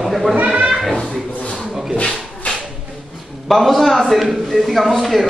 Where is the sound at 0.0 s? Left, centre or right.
Centre.